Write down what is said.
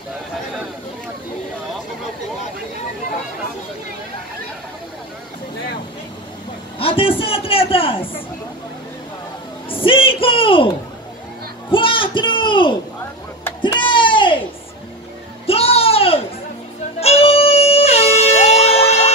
Atenção, atletas! 5, 4, 3, 2, 1!